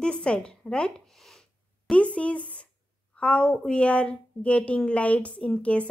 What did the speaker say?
This side, right? This is how we are getting lights in case